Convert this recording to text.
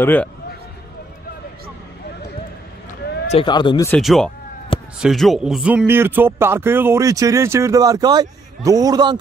Tekrar döndü Seco. Seco uzun bir top Berkay'a doğru içeriye çevirdi Berkay. Doğrudan.